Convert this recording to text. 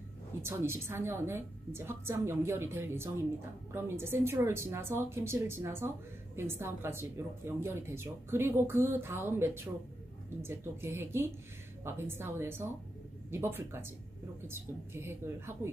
2024년에 이제 확장 연결이 될 예정입니다. 그러면 이제 센트럴을 지나서 캠시를 지나서 뱅스타운까지 이렇게 연결이 되죠. 그리고 그 다음 메트로 이제 또 계획이 뱅스타운에서 리버풀까지 이렇게 지금 계획을 하고.